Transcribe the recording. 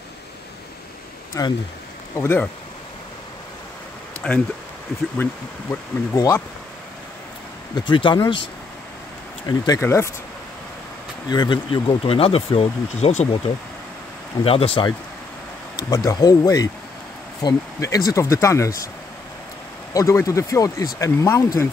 And over there. And when you go up the three tunnels and you take a left, you go to another fjord, which is also water on the other side. But the whole way from the exit of the tunnels all the way to the fjord is a mountain.